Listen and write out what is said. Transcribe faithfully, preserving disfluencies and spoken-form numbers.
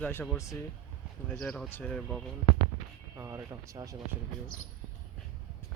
এসে পড়ছি, এই যে এটা হচ্ছে ভবন, আর এটা হচ্ছে আশেপাশের ভিউ।